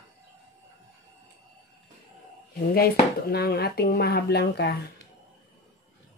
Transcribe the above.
Yan guys, ito na ang ating maha blanca.